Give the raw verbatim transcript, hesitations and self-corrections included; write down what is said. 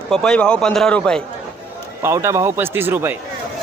पपई भाव पंधरा रुपये. पावटा भाव पस्तीस रुपये.